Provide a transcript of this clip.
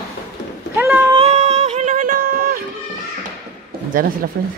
Hello! Hello, hello! Nandiyan na sila, friends.